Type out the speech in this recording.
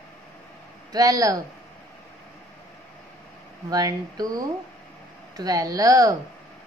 12. 1 to 12.